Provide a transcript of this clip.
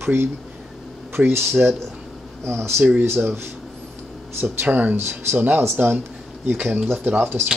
preset series of turns. So now it's done. You can lift it off. Just turn.